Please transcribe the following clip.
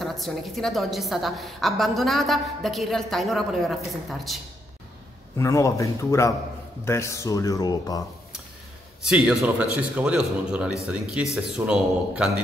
Nazione, che fino ad oggi è stata abbandonata da chi in realtà in Europa doveva rappresentarci. Una nuova avventura verso l'Europa. Sì, io sono Francesco Amodeo, sono un giornalista d'inchiesta e sono candidato.